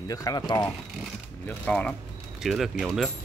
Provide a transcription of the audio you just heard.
Nước khá là to, nước to lắm, chứa được nhiều nước.